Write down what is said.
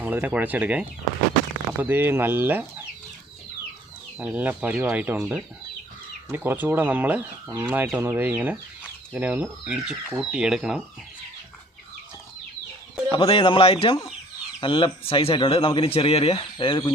നമ്മളിതിനെ കുഴച്ചെടുക്കാൻ. അപ്പോൾ ഇത് നല്ല നല്ല പരുവായിട്ടുണ്ട്. ഇനി കുറച്ചുകൂടെ നമ്മൾ നന്നായിട്ടൊന്ന് ദേ ഇങ്ങനെ ഇതിനെ ഒന്ന് ഇടിച്ച് കൂട്ടിയെടുക്കണം. അപ്പോൾ ദേ നമ്മൾ ഐറ്റം നല്ല സൈസായിട്ടുണ്ട്. നമുക്കിനി ചെറിയ ചെറിയ, അതായത് കുഞ്ഞു.